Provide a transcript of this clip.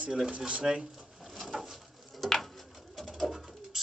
Elektrycznej.